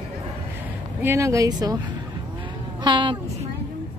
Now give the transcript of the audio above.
Ayan na guys, oh. Ha.